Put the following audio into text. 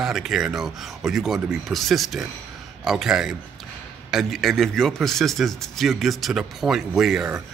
And carrying on, or you're going to be persistent, okay? And if your persistence still gets to the point where